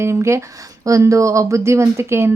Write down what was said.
ನಿಮಗೆ ಒಂದು ಬುದ್ಧಿವಂತಿಕೆಯಿಂದ.